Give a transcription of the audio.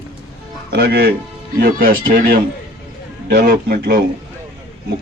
అలాగే ఈ యొక్క స్టేడియం డెవలప్మెంట్లో.